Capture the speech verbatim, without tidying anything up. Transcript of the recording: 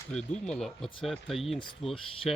Придумала оце таїнство.